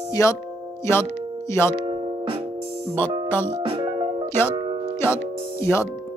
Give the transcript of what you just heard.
ياض ياض ياض بطل ياض ياض ياض.